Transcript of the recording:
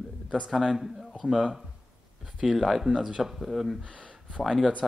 Das kann einen auch immer fehlleiten. Also ich habe vor einiger Zeit